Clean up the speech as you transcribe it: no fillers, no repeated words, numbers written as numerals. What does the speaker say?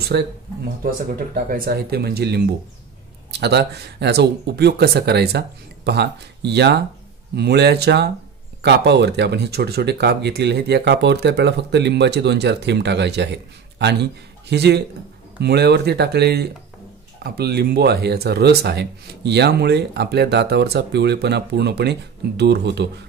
दुसरा एक महत्त्वाचा घटक टाकायचा आहे ते म्हणजे लिंबू. आता याचा उपयोग कसा करायचा पहा, या मुळ्याच्या कापावरती आपण हे छोटे छोटे काप घेतलेले आहेत, या कापावरती आपल्याला फक्त लिंबाचे 2-4 थेंब टाकायचे आहेत आणि हे जे मुळ्यावरती टाकले आपलं लिंबू आहे याचा रस आहे, यामुळे आपल्या दातावरचा पिवळेपणा पूर्णपणे दूर होतो.